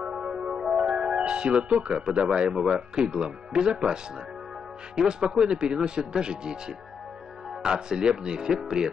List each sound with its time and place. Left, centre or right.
0.0 s music: right
3.0 s speech: right
7.6 s speech: centre